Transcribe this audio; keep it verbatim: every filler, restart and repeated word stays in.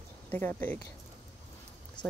They got big. So.